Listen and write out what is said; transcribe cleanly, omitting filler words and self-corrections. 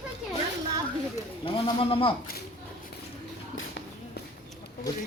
নামা নামা নামা।